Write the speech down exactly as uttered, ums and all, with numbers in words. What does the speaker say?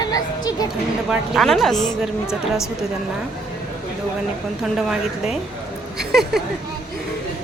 थंड बाटली घेतली, गरमीचा त्रास होतो त्यांना. दोघांनी पण थंड मागितले.